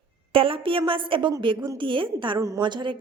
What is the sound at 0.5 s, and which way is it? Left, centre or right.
A woman's voice, right.